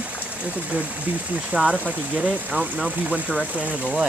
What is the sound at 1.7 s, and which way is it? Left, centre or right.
Speech, right.